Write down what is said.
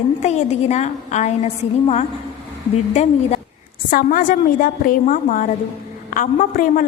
ఎంత ఎదిగినా ఆయన సినిమా బిడ్డ మీద, సమాజం మీద ప్రేమ మారదు. అమ్మ ప్రేమ.